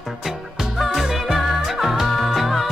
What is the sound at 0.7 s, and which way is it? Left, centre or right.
Music, centre.